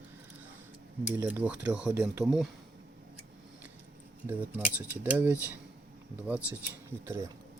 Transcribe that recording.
Біля 2-3 годин тому 19,9, 23.